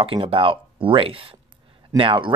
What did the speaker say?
Talking about Wraith. Now,